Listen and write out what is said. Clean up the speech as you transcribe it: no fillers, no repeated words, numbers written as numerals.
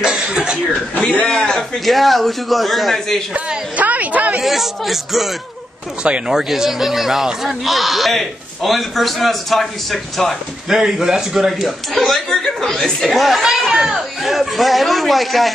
Here. We need a freaking Yeah, we should go outside. organization. Tommy, Tommy. This is good. It's like an orgasm in your mouth. Hey, only the person who has a talking stick can talk. There you go. That's a good idea. Like we're gonna listen. But every white guy.